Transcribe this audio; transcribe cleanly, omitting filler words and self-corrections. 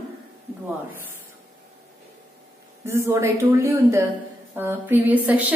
Dwarf. This is what I told you in the previous section.